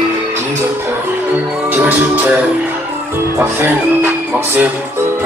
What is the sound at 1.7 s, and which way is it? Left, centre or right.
Music, right.